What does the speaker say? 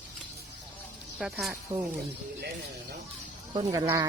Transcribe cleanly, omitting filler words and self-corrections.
พระธาตุโพน คนก็หลาย